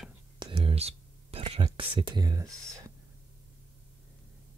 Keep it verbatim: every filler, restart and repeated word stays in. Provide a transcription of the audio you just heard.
There's Praxiteles.